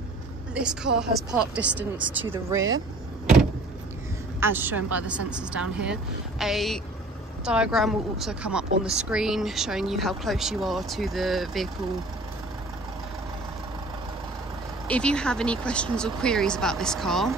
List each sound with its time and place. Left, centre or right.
0.6 s speech: centre
4.4 s speech: centre
14.9 s speech: centre